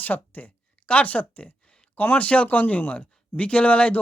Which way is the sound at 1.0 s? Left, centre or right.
Left.